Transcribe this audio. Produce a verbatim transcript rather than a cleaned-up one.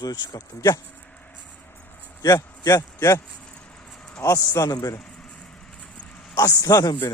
Zo'yu çıkarttım. Gel. Gel gel gel. Aslanım benim. Aslanım benim.